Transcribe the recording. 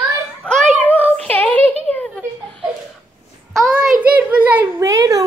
Are you okay? All I did was I ran.